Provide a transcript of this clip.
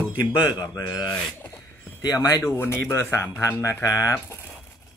ดู timber ก่อนเลย ที่เอามาให้ดูวันนี้เบอร์ 3,000 นะครับ